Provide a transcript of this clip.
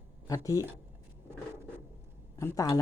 กะทิ น้ำตาล